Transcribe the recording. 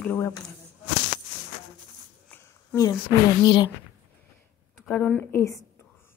Lo voy a poner. Miren, miren, miren. Tocaron estos.